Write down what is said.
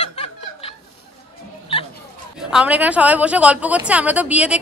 আমরা এখানে সবাই বসে গল্প করছি, আমরা তো বিয়ে।